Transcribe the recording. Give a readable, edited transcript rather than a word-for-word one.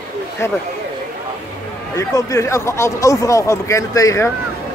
Hebben. Je komt hier dus ook altijd overal gewoon bekenden tegen.